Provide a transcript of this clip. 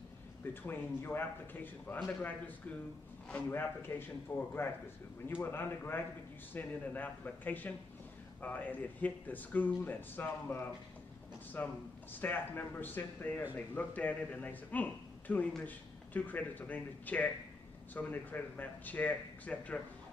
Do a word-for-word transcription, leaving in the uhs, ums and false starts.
Between your application for undergraduate school and your application for graduate school. When you were an undergraduate, you sent in an application, uh, and it hit the school, and some, uh, and some staff members sit there and they looked at it and they said, mm, two English, two credits of English, check, so many credits math, check, et cetera.